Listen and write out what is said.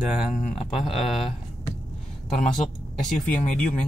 Dan termasuk SUV yang medium ya.